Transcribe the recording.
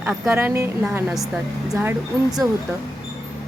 आकाराने लहान असतात, झाड उंच होतं.